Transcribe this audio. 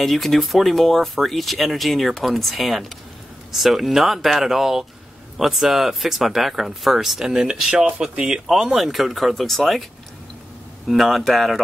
And you can do 40 more for each energy in your opponent's hand. So not bad at all. Let's fix my background first, and then show off what the online code card looks like. Not bad at